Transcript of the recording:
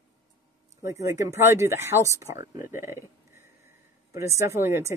Like, they can probably do the house part in a day. But it's definitely going to take